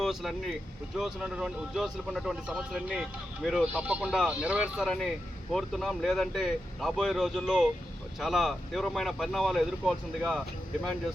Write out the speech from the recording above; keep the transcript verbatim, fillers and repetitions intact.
ఉద్యోగస్తులన్నీ ఉద్యోగస్తులు ఉన్నటువంటి ఉద్యోగస్తులకు ఉన్నటువంటి సమస్యలన్నీ మీరు తప్పకుండా నెరవేరుస్తారని కోరుతున్నాం. లేదంటే రాబోయే రోజుల్లో చాలా తీవ్రమైన పరిణామాలు ఎదుర్కోవాల్సిందిగా డిమాండ్ చేస్తున్నాం.